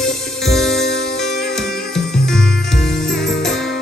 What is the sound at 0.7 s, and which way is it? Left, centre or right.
Music, left.